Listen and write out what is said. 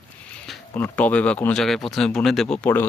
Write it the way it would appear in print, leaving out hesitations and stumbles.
কোনো টবে বা কোনো জায়গায় প্রথমে বুনে দেবো, পরে।